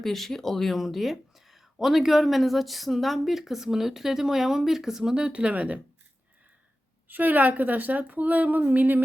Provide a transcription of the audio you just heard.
Bir şey oluyor mu diye. Onu görmeniz açısından bir kısmını ütüledim oyamın, bir kısmını da ütülemedim. Şöyle arkadaşlar, pullarımın milimi